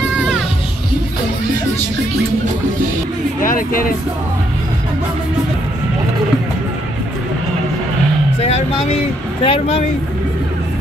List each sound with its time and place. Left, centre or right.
3.4 s speech: left
8.4 s music: left
9.4 s speech: left